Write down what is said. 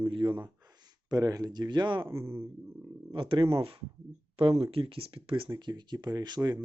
Мільйона переглядів. Я отримав певну кількість підписників, які перейшли.